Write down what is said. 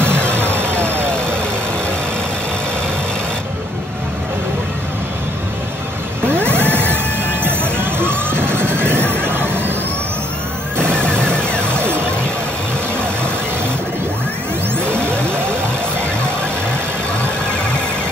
(no speech)